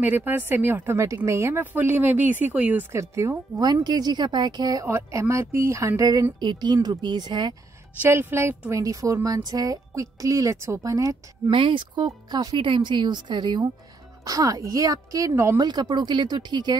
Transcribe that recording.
मेरे पास semi automatic नहीं है, मैं फुली में भी इसी को यूज़ करती हूँ। 1 kg का पैक है और MRP 118 rupees है। Shelf life 24 months है। Quickly let's open it. मैं इसको काफ़ी टाइम से यूज़ कर रही हूँ। हाँ, ये आपके नॉर्मल कपड़ों के लिए तो ठीक है।